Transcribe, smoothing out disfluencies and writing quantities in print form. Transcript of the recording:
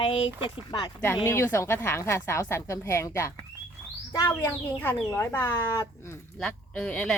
70 บาทค่ะ จ้ะมีอยู่สองกระถางค่ะ สาวสันกำแพงจ้ะ เจ้าเวียงพิงค่ะ100 บาท รักเอออะไร